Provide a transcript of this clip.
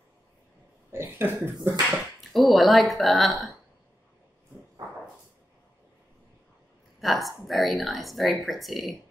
Oh, I like that. That's very nice, very pretty.